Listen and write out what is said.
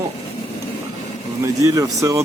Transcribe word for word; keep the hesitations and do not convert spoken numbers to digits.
В неділю все.